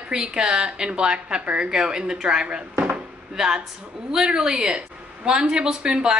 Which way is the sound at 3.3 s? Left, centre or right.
Centre.